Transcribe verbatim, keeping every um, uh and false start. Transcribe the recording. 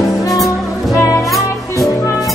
So that I could.